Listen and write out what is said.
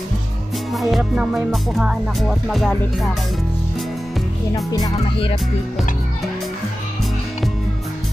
Mahirap nang may makuhaan ako at magalit sa akin. Yan ang pinakamahirap dito.